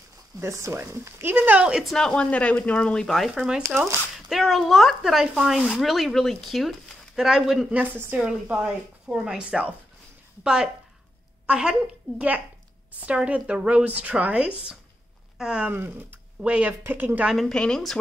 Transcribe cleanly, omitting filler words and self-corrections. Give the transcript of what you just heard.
This one. Even though it's not one that I would normally buy for myself, there are a lot that I find really, really cute that I wouldn't necessarily buy for myself. But I hadn't yet started the Rose Tries way of picking diamond paintings.